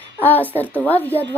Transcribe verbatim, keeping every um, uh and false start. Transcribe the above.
А стартував я.